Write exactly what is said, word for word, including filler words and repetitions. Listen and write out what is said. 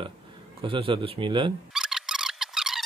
kosong satu sembilan.